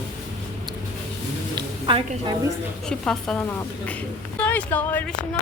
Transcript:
Arkadaşlar, biz şu pastadan aldık. Arkadaşlar, biz şimdi